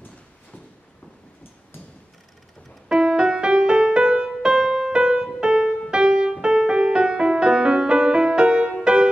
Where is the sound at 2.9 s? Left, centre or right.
Centre.